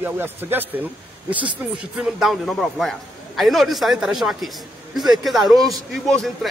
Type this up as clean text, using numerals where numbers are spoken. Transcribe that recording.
We are suggesting, insisting we should trim down the number of lawyers. I know this is an international case. This is a case that arose Igbo's interest.